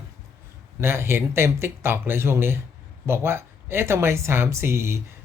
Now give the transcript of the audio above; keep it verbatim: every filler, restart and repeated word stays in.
นะเห็นเต็ม TikTok เลยช่วงนี้ บอกว่า เอ๊ะทำไม สาม สี่